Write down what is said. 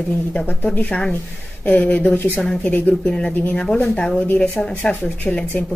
Uniti da 14 anni, dove ci sono anche dei gruppi nella Divina Volontà. Volevo dire, sa Sua Eccellenza, è